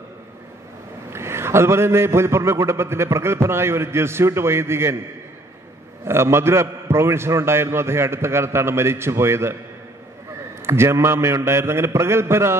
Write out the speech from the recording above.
അതുപോലെ തന്നെ പുലിപ്പറമ്പിൽ കുടുംബത്തിലെ പ്രഗത്ഭനായ ഒരു ജെസ്യൂട്ട് വൈദികൻ മധുര പ്രൊവിൻഷ്യലുണ്ടായിരുന്നു. അദ്ദേഹം അടുത്ത കാലത്താണ് മരിച്ചു പോയത്. ജമ്മാമ്മയുണ്ടായിരുന്നു. അങ്ങനെ പ്രഗത്ഭരായ